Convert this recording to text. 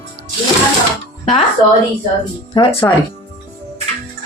Ha? Sorry, sorry. Sorry.